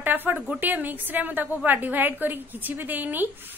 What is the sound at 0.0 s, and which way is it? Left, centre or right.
A woman's voice, right.